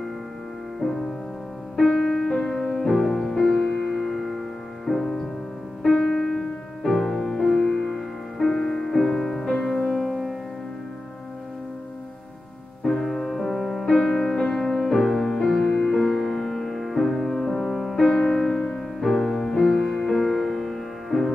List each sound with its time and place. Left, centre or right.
2.0 s music: centre
2.3 s music: left
2.7 s music: centre
3.9 s music: centre
5.8 s music: centre
12.8 s music: centre
14.8 s music: centre
18.0 s music: centre